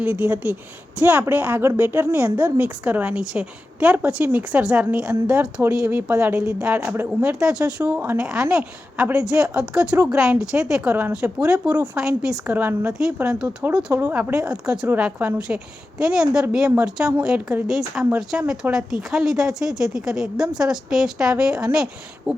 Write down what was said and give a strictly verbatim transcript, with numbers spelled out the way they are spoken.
લીધી હતી, જે આપણે આગળ બેટરની અંદર મિક્સ કરવાની છે. ત્યાર પછી મિક્સર જારની અંદર થોડી એવી પલાળેલી દાળ આપણે ઉમેરતા જશું અને આને આપણે જે અધકચરું ગ્રાઇન્ડ છે તે કરવાનું છે. પૂરેપૂરું ફાઇન પીસ કરવાનું નથી, પરંતુ થોડું થોડું આપણે અધકચરું રાખવાનું છે. તેની અંદર બે મરચાં હું એડ કરી દઈશ. આ મરચાં મેં થોડા તીખા લીધા છે, જેથી કરી એકદમ સરસ ટેસ્ટ આવે અને.